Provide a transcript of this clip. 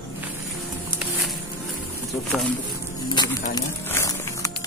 Coba untuk menurunkannya.